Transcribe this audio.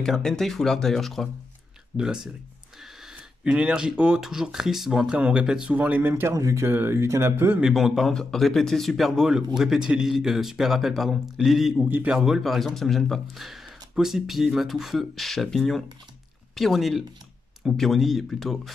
Un Entei Full Art d'ailleurs, je crois, de la série. Une énergie eau, toujours Chris. Bon, après, on répète souvent les mêmes cartes vu qu'il y en a peu. Mais bon, par exemple, répéter Super Ball ou répéter Lily, Super Rappel, pardon, Lily ou Hyper Ball, par exemple, ça me gêne pas. Possipi, Matoufeu, Chapignon, Pyronille, ou Pyronille plutôt,